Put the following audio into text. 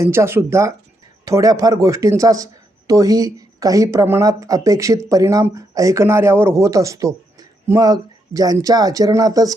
त्यांच्यासुद्धा थोड्याफार गोष्टींचाच, तोही काही प्रमाणात अपेक्षित परिणाम ऐकणाऱ्यावर होत असतो. मग ज्यांच्या आचरणातच.